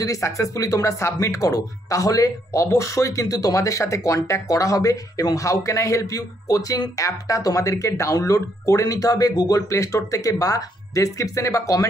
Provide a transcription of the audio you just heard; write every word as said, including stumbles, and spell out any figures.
যদি সাকসেসফুলি তোমরা সাবমিট করো, তাহলে অবশ্যই কিন্তু তোমাদের সাথে কন্ট্যাক্ট করা হবে এবং how can I help you coaching অ্যাপটা তোমাদেরকে ডাউনলোড করে নিতে হবে Google play store থেকে বা ডেসক্রিপশনে বা কমেন্ট।